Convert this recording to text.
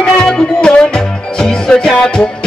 Kukuona chiso chako.